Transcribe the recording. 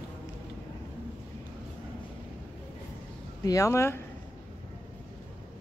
Lianne.